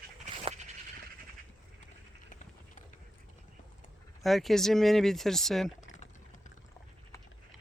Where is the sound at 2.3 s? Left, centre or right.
Left.